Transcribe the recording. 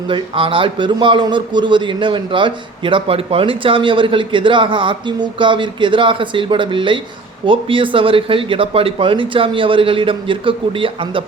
ஆனால் பெரும்பாலானோர் கூறுவது என்னவென்றால், எடப்பாடி பழனிசாமி அவர்களுக்கு எதிராக, அதிமுகவிற்கு எதிராக செயல்படவில்லை. ஓபிஎஸ் அவர்கள் எடப்பாடி பழனிசாமி அவர்களிடம் இருக்கக்கூடிய அந்த